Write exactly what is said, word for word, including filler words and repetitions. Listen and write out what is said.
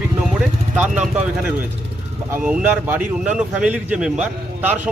নম্বরে তার নামটাও এখানে রয়েছে। ওনার বাড়ির অন্যান্য ফ্যামিলির যে মেম্বার তার।